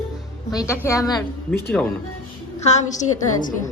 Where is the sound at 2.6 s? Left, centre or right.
Centre.